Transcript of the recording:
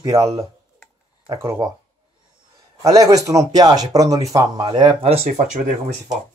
Eccolo qua. A lei questo non piace, però non li fa male, eh. Adesso vi faccio vedere come si fa.